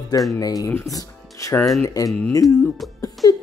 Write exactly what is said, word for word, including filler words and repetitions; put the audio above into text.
Their names, Churn and Noob.